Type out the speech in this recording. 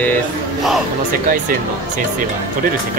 この世界線の先生は取れる世界。